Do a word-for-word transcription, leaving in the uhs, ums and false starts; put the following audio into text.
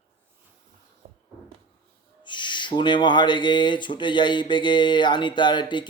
শুনে মহারেগে ছুটে যাই বেগে আনি তার টিকি।